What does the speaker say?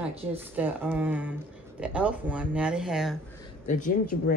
Not just the elf one. Now they have the gingerbread.